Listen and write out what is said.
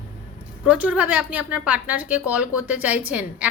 প্রচুরভাবে আপনি আপনার পার্টনারকে কল করতে চাইছেন।